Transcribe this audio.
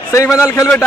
Semifinal খেলবে।